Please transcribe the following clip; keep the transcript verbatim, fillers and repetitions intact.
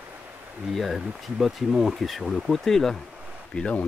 Il y a le petit bâtiment qui est sur le côté là. Puis là, on